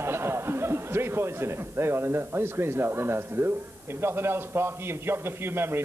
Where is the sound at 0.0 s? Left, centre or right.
Right.